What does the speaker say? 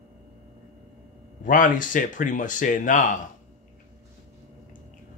Ronnie pretty much said, nah.